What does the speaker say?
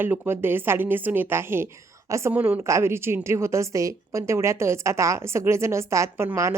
लुकमध्ये साडी नेसून येत आहे असं म्हणून कावेरीची एंट्री होत असते. पण तेवढ्यातच आता सगळेजण असतात, पण मान.